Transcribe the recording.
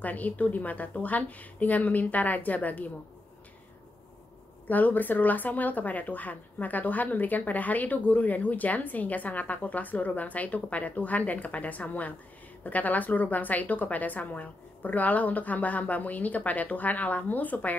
Itu di mata Tuhan dengan meminta raja bagimu. Lalu berserulah Samuel kepada Tuhan. Maka Tuhan memberikan pada hari itu guruh dan hujan, sehingga sangat takutlah seluruh bangsa itu kepada Tuhan dan kepada Samuel. Berkatalah seluruh bangsa itu kepada Samuel, "Berdoalah untuk hamba-hambamu ini kepada Tuhan Allahmu, supaya